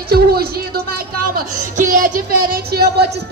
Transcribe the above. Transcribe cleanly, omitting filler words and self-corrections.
O rugido, mas calma, que é diferente, eu vou te explicar.